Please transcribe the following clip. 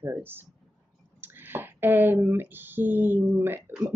He